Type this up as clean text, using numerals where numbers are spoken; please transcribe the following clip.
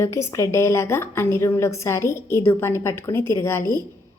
Spread అయ్యేలాగా అన్ని రూమ్లో ఒకసారి ఈ ధూపాన్ని పట్టుకుని తిరగాలి.